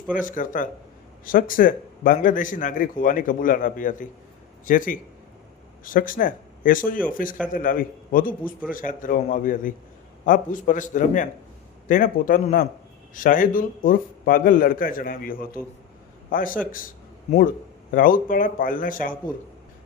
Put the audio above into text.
પૂછપરછ કરતા શખ્સે બાંગ્લાદેશી નાગરિક હોવાની કબૂલાત આપી હતી, જેથી શખ્સને એસઓજી ઓફિસ ખાતે લાવી વધુ પૂછપરછ હાથ ધરવામાં આવી હતી. આ પૂછપરછ દરમિયાન તેણે પોતાનું નામ શાહિદુલ ઉર્ફ પાગલ લડકા જણાવ્યું હતું. આ શખ્સ મૂળ રાઉતપાડા, પાલના શાહપુર.